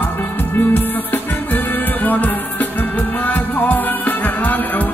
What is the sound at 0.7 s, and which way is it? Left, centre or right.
Music, left.